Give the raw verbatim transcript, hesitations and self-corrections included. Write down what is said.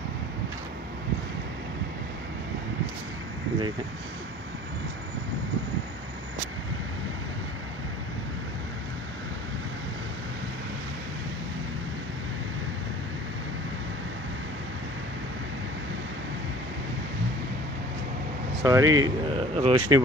देखें, सॉरी रोशनी।